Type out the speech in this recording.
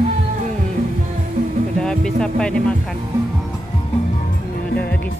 Sudah habis apa ini makan. Ini ada lagi.